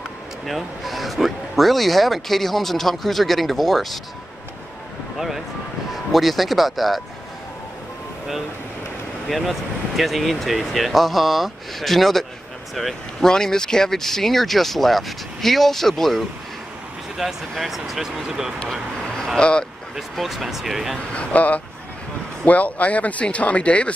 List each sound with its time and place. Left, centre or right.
0.5 s speech: centre
6.1 s speech: centre
9.3 s speech: centre
13.2 s speech: centre
17.2 s speech: centre
19.3 s speech: left
20.0 s speech: centre
21.1 s speech: left